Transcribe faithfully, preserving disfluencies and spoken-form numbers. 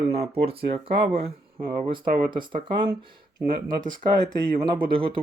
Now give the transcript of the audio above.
Порція кави. Ви ставите стакан, натискаєте її, вона буде готувати.